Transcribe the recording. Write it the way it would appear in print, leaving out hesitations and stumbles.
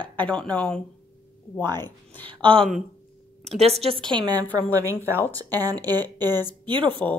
I don't know why. This just came in from Livingfelt, and it is beautiful.